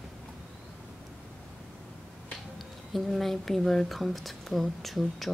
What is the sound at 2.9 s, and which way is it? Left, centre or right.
Speech, centre.